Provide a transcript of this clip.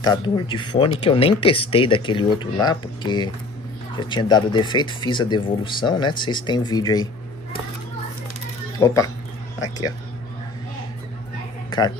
Adaptador de fone que eu nem testei daquele outro lá, porque já tinha dado defeito, fiz a devolução, né? Vocês têm o vídeo aí. Opa, aqui, ó.